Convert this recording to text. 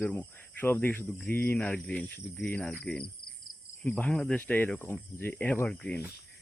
ধরবো, সব দিকে শুধু গ্রিন আর গ্রিন, শুধু গ্রিন আর গ্রিন। বাংলাদেশটা এরকম যে এভারগ্রিন।